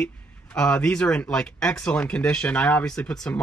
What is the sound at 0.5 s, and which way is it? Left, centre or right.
Speech, centre.